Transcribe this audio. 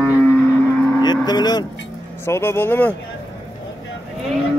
7 million. Savdo bo'ldimi?